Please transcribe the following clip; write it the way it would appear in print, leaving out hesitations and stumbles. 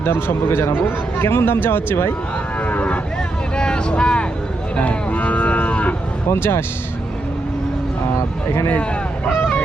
দাম সম্পর্কে জানাবো। কেমন দাম চাওয়া হচ্ছে ভাই? হ্যাঁ, 50। এখানে।